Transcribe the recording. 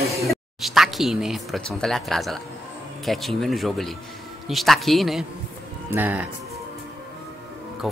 A gente tá aqui, né? A produção tá ali atrás, olha lá. Quietinho vendo o jogo ali. A gente tá aqui, né? Na.